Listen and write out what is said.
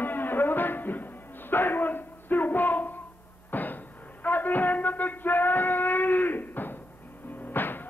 Stainless steel bolts at the end of the journey!